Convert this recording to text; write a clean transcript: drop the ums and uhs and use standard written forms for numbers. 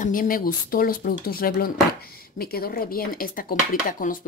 También me gustó los productos Revlon. Me quedó re bien esta comprita con los